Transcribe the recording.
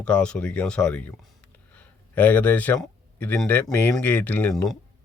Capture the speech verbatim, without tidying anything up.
ആസ്വദിക്കാൻ സാധിക്കും. ഏകദേശം ഇതിന്റെ മെയിൻ ഗേറ്റിൽ നിന്നും.